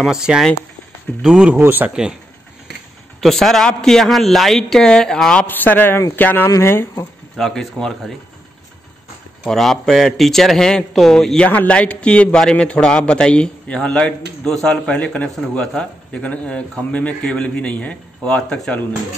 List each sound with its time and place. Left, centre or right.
0.0 s speech: centre
1.6 s speech: right
3.2 s speech: centre
5.5 s speech: left
7.3 s speech: centre
9.4 s speech: centre
11.4 s a man's voice: centre